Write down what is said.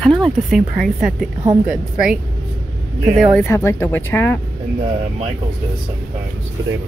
Kind of like the same price at the HomeGoods, right? Because they always have like the witch hat. And Michael's does sometimes, but they have a